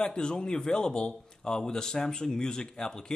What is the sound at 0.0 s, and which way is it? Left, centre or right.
A man's voice, centre.